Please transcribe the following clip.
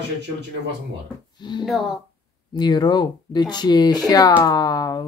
Și acel cineva să moară. Da. E rău. Deci e și ea.